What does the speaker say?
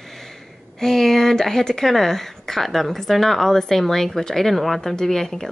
And I had to kind of cut them because they're not all the same length, which I didn't want them to be. I think it